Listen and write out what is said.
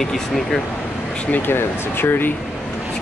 Sneaky sneaker. We're sneaking in security.